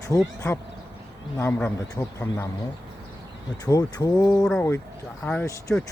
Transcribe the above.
조팝나무랍니다. 조팝나무. 조라고 아시죠?